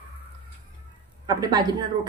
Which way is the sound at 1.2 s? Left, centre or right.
Centre.